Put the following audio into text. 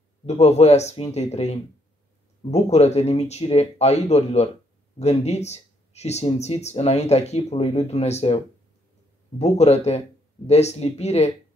după voia Sfintei Treimi. Bucură-te, nimicire a idolilor, gândiți și simțiți înaintea chipului lui Dumnezeu. Bucură-te, deslipire.